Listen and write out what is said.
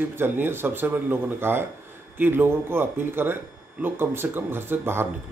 चलनी है। सबसे बड़े लोगों ने कहा है कि लोगों को अपील करें, लोग कम से कम घर से बाहर निकलें।